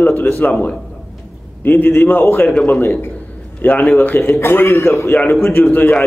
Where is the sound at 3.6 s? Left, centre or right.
Left.